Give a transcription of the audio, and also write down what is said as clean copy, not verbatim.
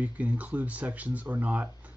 You can include sections or not.